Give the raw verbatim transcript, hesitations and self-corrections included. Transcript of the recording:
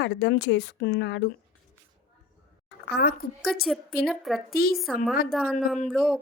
అర్థం చేసుకున్నాడు. ఆ కుక్క చెప్పిన ప్రతి సమాధానంలో.